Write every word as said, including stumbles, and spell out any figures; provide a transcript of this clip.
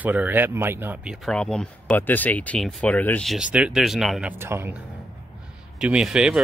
Footer, that might not be a problem, but this eighteen footer, there's just, there, there's not enough tongue. Do me a favor.